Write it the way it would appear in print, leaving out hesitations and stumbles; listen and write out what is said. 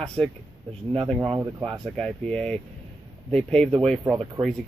Classic. There's nothing wrong with a classic IPA. They paved the way for all the crazy